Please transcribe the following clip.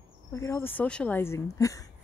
Look at all the socializing.